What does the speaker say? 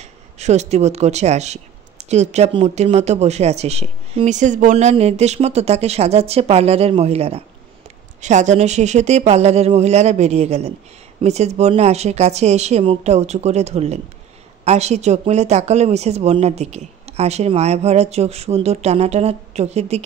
স্বস্তি বোধ করছে আরশি। চুপচাপ মূর্তির মতো বসে আছে সে। মিসেস বন্যার নির্দেশ মতো তাকে সাজাচ্ছে পার্লারের মহিলারা। সাজানো শেষ হতেই পার্লারের মহিলারা বেরিয়ে গেলেন। মিসেস বন্যা আরশির কাছে এসে মুখটা উঁচু করে ধরলেন। আরশি চোখ মেলে তাকালো মিসেস বন্যার দিকে। আরশির মায়াভরা চোখ সুন্দর টানা টানা চোখের দিকে।